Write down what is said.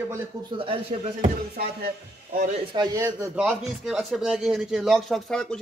वाले खूबसूरत L shape dressing table के साथ है और इसका ये ड्रॉज भी इसके अच्छे बनाए गए हैं, नीचे लॉक शॉक सारा कुछ।